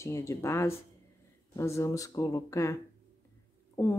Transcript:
De base, nós vamos colocar um.